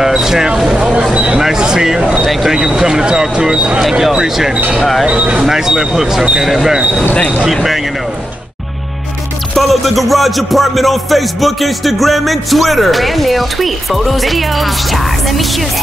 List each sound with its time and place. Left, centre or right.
0.0 s vehicle: centre
1.1 s speech: right
1.4 s speech: centre
4.7 s music: centre
5.0 s speech: right
5.4 s speech: centre
6.4 s music: centre
7.4 s speech: centre
9.6 s music: centre